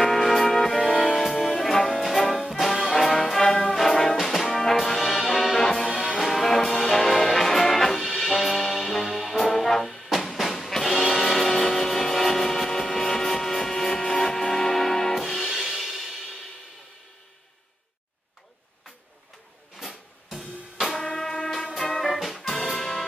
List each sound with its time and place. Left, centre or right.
0.0 s music: centre
1.6 s music: centre
2.6 s brass instrument: centre
5.2 s music: centre
6.1 s brass instrument: centre
10.0 s music: centre
19.8 s music: centre
21.0 s music: centre
21.9 s music: centre